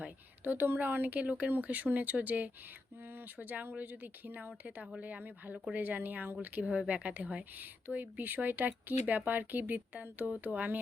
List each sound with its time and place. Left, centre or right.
0.0 s speech: right